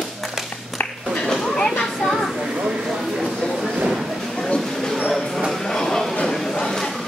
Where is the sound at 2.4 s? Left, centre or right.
Centre.